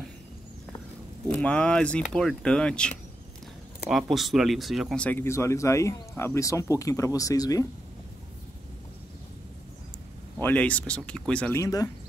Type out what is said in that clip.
O mais importante, ó a postura ali, você já consegue visualizar aí. Abrir só um pouquinho para vocês verem. Olha isso, pessoal, que coisa linda.